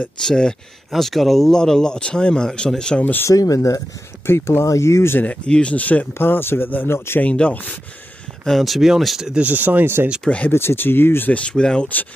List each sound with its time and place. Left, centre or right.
0.2 s speech: centre
3.0 s speech: left
3.3 s speech: left
4.3 s speech: left
5.2 s speech: left
6.1 s speech: left
7.2 s speech: left
8.5 s speech: centre
9.3 s speech: right
10.2 s speech: left
10.5 s speech: left
11.3 s speech: centre